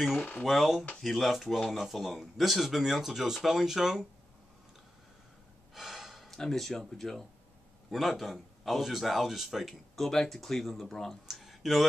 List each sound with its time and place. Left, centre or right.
0.2 s speech: left
0.5 s a man's voice: centre
5.8 s gasp: centre
6.3 s a man's voice: centre
11.2 s a sound: centre